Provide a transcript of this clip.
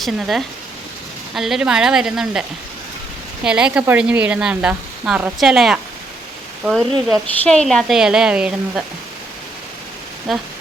വീശുന്നത്. നല്ലൊരു മഴ വരുന്നുണ്ട്. ഇലയൊക്കെ പൊഴിഞ്ഞ് വീഴുന്നുണ്ടോ? നിറച്ച ഇലയാ, ഒരു രക്ഷയില്ലാത്ത ഇലയാണ് വീഴുന്നത്. ദാ.